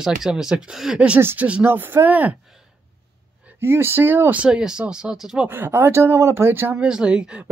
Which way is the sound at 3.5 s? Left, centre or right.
Right.